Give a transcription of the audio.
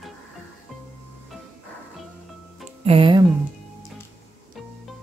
M.